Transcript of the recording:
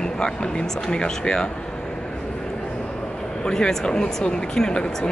Park mitnehmen, ist auch mega schwer. Und ich habe jetzt gerade umgezogen, Bikini untergezogen.